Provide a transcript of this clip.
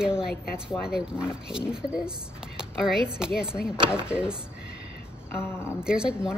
Feel like that's why they want to pay you for this. All right, so yeah, something about this. There's like one